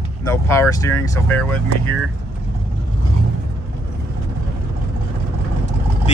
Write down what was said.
No power steering, so bear with me here. The